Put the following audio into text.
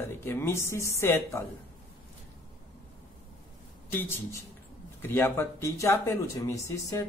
તરીકે Mrs સેતલ teaches, ક્રિયાપદ ટીચ આપેલું છે. મિસિસ.